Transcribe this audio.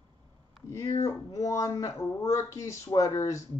Year one rookie sweaters,